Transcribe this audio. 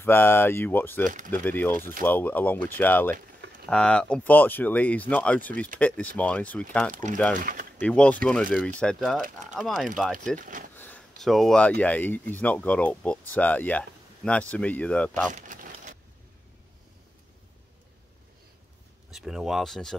You watch the videos as well, along with Charlie. Unfortunately, he's not out of his pit this morning, so he can't come down. He was going to do. He said, am I invited? So, yeah, he's not got up, but yeah, nice to meet you there, pal. It's been a while since